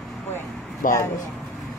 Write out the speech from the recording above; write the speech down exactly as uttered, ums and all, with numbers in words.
Bueno, está Vamos. bien.